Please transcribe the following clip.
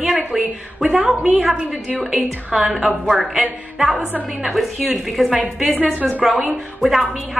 Organically without me having to do a ton of work. And that was something that was huge because my business was growing without me